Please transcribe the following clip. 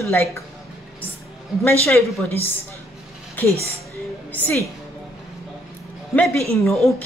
Like mention everybody's case. See, maybe in your own.